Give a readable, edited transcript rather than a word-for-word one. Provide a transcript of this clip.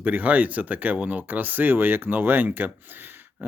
Зберігається таке воно красиве, як новеньке.